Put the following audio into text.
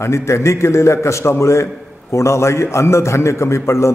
आणि त्यांनी केलेल्या कष्टामुळे कोणालाही अन्नधान्य कमी पडलं.